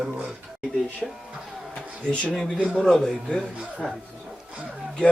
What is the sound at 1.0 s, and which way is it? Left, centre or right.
Speech, centre.